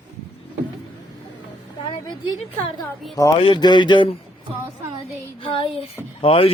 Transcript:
Ben ebe değilim ki Arda abi. Hayır, değdim. Sonra sana değil. Hayır. Hayır.